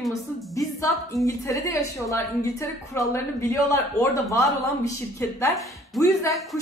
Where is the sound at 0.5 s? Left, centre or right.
Centre.